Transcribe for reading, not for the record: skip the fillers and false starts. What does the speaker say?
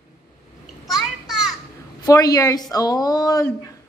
4 po. 4 years old.